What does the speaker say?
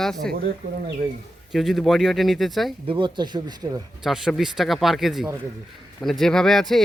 আছে? বডি করে নাই ভাই। কেউ যদি বডি ওয়েটে নিতে চায়? দেবো 420 টাকা। 420 টাকা পার কেজি। পার কেজি। মানে যেভাবে আছে।